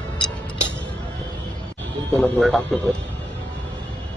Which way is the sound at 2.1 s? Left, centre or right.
Centre.